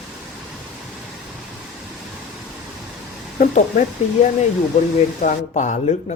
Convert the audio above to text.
น้ำตกแม่เตียเนี่ยอยู่บริเวณกลางป่าลึกนะ